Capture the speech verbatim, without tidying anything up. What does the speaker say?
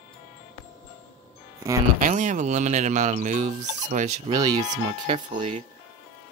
And I only have a limited amount of moves, so I should really use them more carefully.